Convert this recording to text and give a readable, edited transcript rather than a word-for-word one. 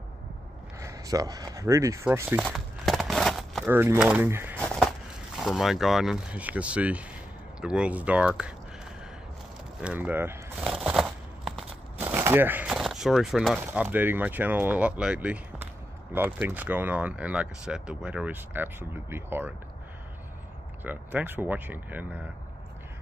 So, really frosty early morning for my garden. As you can see, the world is dark. And yeah, sorry for not updating my channel a lot lately. A lot of things going on, and like I said, the weather is absolutely horrid. So thanks for watching, and